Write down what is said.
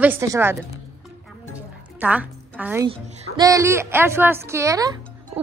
Vê se tá gelado. Tá muito gelado. Tá? Ai. Daí ali é a churrasqueira. O